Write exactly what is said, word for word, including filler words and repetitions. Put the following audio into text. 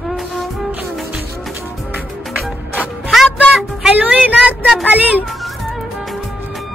حبة حلوين أطب قليل.